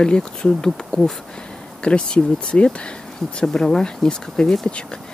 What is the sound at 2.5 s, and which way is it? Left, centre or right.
Speech, left.